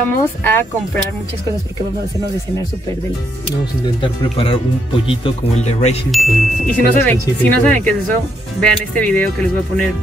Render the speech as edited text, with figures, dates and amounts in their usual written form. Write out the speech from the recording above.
Vamos a comprar muchas cosas porque vamos a hacernos de cenar súper deli. Vamos a intentar preparar un pollito como el de Raising Cane's. Y si no saben qué es eso, vean este video que les voy a poner.